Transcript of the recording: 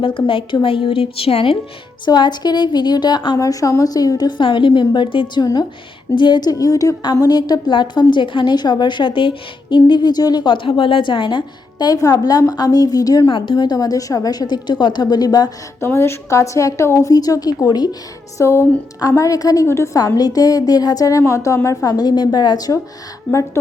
Welcome back to my YouTube channel. So আজকের এই ভিডিওটা আমার সমস্ত ইউটিউব ফ্যামিলি মেম্বারদের জন্য। যেহেতু ইউটিউব এমনই একটা প্ল্যাটফর্ম যেখানে সবার সাথে ইন্ডিভিজুয়ালি কথা বলা যায় না, তাই ভাবলাম আমি ভিডিওর মাধ্যমে তোমাদের সবার সাথে একটু কথা বলি বা তোমাদের কাছে একটা অভিযোগই করি। সো আমার এখানে ইউটিউব ফ্যামিলিতে 1500-এর মতো আমার ফ্যামিলি মেম্বার আছো, বাট।